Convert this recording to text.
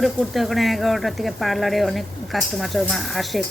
করতে হয়, কারণ 11টা থেকে পার্লারে অনেক কাস্টমার আসে।